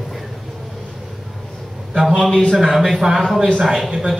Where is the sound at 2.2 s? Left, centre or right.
Centre.